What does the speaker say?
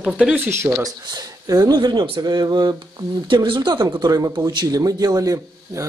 Повторюсь еще раз. Ну, вернемся к тем результатам, которые мы получили. Мы делали